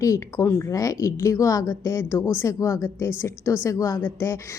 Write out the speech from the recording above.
ಇಟ್ಕೊಂಡ್ರೆ ಇಡ್ಲಿಗೂ ಆಗುತ್ತೆ, ದೋಸೆಗೂ ಆಗುತ್ತೆ, ಸೆಟ್ ದೋಸೆಗೂ ಆಗುತ್ತೆ.